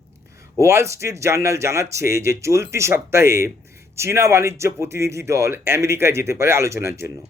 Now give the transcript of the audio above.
Wall Street journal জানাচ্ছে যে চলতি সপ্তাহে চীনা বাণিজ্য প্রতিনিধি দল আমেরিকায় যেতে পারে আলোচনার জন্য।